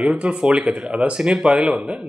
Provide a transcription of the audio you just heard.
Urethral Foley catheter, அதாவது சிறுநீர் பாதையில் வந்து.